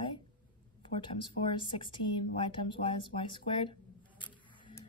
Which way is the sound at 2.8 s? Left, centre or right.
Centre.